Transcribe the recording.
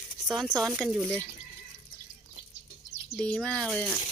ซ้อนๆกันอยู่เลย ดีมากเลยอะ